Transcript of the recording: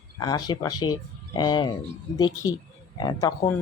আশেপাশে দেখি তখন।